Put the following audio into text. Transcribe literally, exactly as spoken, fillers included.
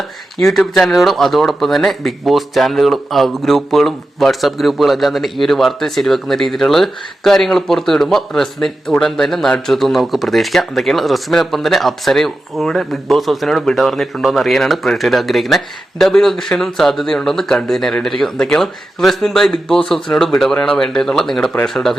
YouTube ചാനലുകളും അതോടൊപ്പം തന്നെ ബിഗ് ബോസ് ചാനലുകളും ആ, ഗ്രൂപ്പുകളും വാട്സാപ്പ് ഗ്രൂപ്പുകളെല്ലാം തന്നെ ഈ ഒരു വാർത്ത ശരിവെക്കുന്ന രീതിയിലുള്ള കാര്യങ്ങൾ പുറത്തു വിടുമ്പോൾ റസ്മിൻ ഉടൻ തന്നെ നാട്ടിലെത്തും നമുക്ക് പ്രതീക്ഷിക്കാം. എന്തൊക്കെയാണ് റസ്മിനൊപ്പം തന്നെ അപ്സരയുടെ ബിഗ് ബോസ് ഹൗസിനോട് വിട പറഞ്ഞിട്ടുണ്ടോ എന്ന് അറിയാനാണ് പ്രേക്ഷകർ ആഗ്രഹിക്കുന്നത്. ഡബിൾ എവിക്ഷനും സാധ്യതയുണ്ടോന്ന് കണ്ടു തന്നെ അറിയേണ്ടിയിരിക്കും. എന്തൊക്കെയാണ് റസ്മിൻ bye big boss ഹൗസിനോട് വിട പറയണോ വേണ്ടതെന്നുള്ള നിങ്ങളുടെ പ്രേക്ഷകരുടെ.